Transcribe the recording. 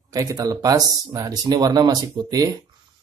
Oke, kita lepas. Nah, di sini warna masih putih.